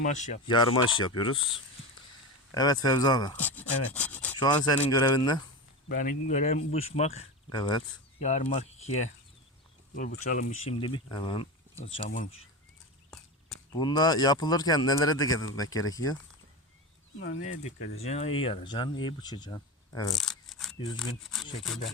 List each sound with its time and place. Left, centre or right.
0.0 s speech: left
2.6 s speech: centre
5.9 s speech: left
9.9 s speech: left
13.7 s speech: centre
17.2 s speech: left
17.4 s speech: centre
20.7 s speech: centre
21.0 s speech: centre